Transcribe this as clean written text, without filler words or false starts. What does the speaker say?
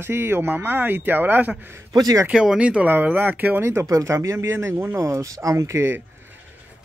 Así, o mamá, y te abraza. Pues chica, qué bonito, la verdad, qué bonito. Pero también vienen unos, aunque.